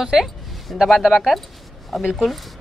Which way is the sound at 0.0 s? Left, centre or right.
Centre.